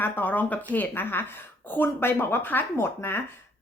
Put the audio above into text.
ต่อรองกับเขตนะคะ คุณไปบอกว่า park หมดนะ